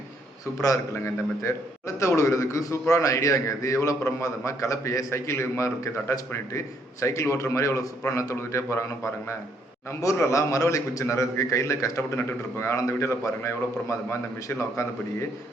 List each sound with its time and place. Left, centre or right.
0.6 s a man's voice: left
10.0 s a man's voice: left